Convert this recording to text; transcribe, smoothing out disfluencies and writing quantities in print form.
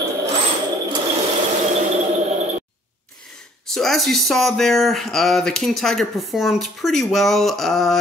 So as you saw there, the King Tiger performed pretty well.